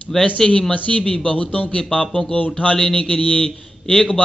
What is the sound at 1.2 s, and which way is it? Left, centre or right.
A man's voice, left.